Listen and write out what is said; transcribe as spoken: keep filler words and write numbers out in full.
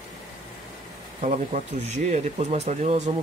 Falava em quatro G, depois mais tarde nós vamos